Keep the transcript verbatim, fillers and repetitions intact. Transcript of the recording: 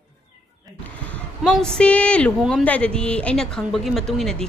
ꯃꯧꯁꯦ ꯂꯨꯍꯣꯡꯉꯝꯗꯥꯏꯗꯗꯤ ꯑꯩꯅ ꯈꯪꯕꯒꯤ ꯃꯇꯨꯡ ꯏꯟꯅꯗꯤ।